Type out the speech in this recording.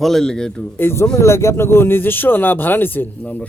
ফলের লেগে একটু। এই জমিগুলা কি আপনাকে নিজস্ব না ভাড়া নিছেন? না, আমরা।